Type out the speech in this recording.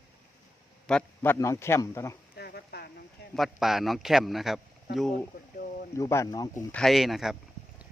วัดหนองแคมตะเนาะ จ้าวัดป่าน้องแค่ วัดป่าหนองแคมนะครับ อยู่ ตำบลกุดโดน อยู่บ้านหนองกรุงไทยนะครับ